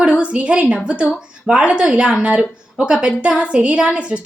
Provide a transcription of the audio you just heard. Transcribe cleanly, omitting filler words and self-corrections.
అప్పుడు శ్రీహరి నవ్వుతూ వాళ్లతో ఇలా అన్నారు, ఒక పెద్ద శరీరాన్ని సృష్టి.